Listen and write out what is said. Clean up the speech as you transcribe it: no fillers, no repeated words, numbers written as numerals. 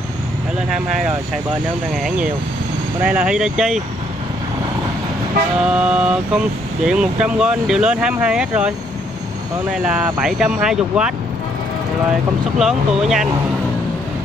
Đã lên 22 rồi, xài bền hơn thằng hãng nhiều. Con đây là Hitachi. Công điện 100V đều lên 22S rồi. Con này là 720W. Rồi công suất lớn, tua nhanh.